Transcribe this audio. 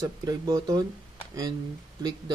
Subscribe button and click the